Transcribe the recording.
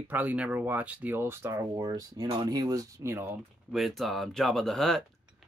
Probably never watched the old Star Wars, you know, and he was, you know, with Jabba the Hutt.